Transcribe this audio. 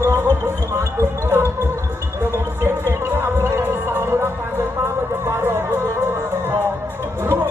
รองของคุณสมานบุญจันทร์ ระบบเสียงเด็กหน้าพระเอกสาวรักการไฟฟ้าปัจจุบันรองคุณทองร่วม